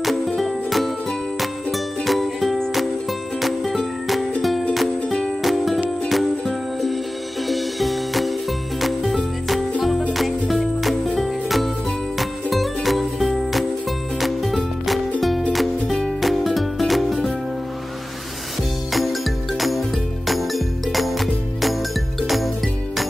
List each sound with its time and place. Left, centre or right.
0.0 s music: centre
5.0 s music: centre
5.4 s music: centre
18.9 s music: centre